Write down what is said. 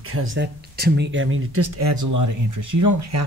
Because that, to me, I mean, it just adds a lot of interest. You don't have